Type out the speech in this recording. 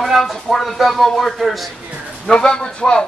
Coming out in support of the Bevmo workers, November 12th.